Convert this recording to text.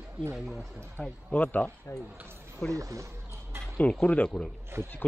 今見ました。はい。わかった？はい。これですね。うん、これだよ、これ。こっち。